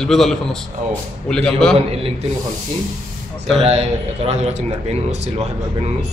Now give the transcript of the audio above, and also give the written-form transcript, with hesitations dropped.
البيضة اللي في النص. واللي جنبها؟ دي هوجان L 250. سعرها يتراوح دلوقتي من 40 ونص ل 41 ونص.